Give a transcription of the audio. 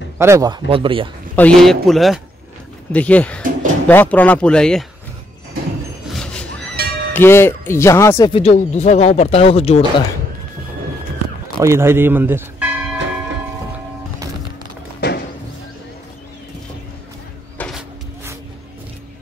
अरे वाह, बहुत बढ़िया। और ये एक पुल है, देखिए बहुत पुराना पुल है ये। यहाँ से फिर जो दूसरा गांव पड़ता है उसको जोड़ता है। और ये धाई देवी मंदिर।